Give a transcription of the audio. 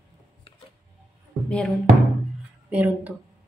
Meron. Meron to.